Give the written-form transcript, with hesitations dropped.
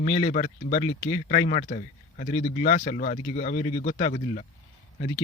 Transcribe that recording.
ಮೇಲೆ ಬರಲಿಕ್ಕೆ ಟ್ರೈ ಮಾಡ್ತವೆ. ಆದರೆ ಇದು ಗ್ಲಾಸ್ ಅಲ್ವಾ, ಅದಕ್ಕೆ ಅವರಿಗೆ ಗೊತ್ತಾಗೋದಿಲ್ಲ. ಅದಕ್ಕೆ.